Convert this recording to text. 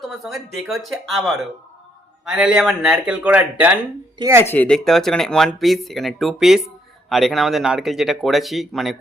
তোমার সঙ্গে দেখা হচ্ছে আবারও। ফাইনালি আমার নারকেল করা ডান, ঠিক আছে। দেখতে পাচ্ছ এখানে 1 পিস, এখানে 2 পিস, আর এখানে আমাদের নারকেল যেটা করেছি মানে।